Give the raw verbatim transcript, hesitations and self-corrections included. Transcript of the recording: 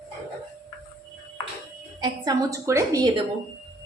এক চামচ করে দিয়ে দেব।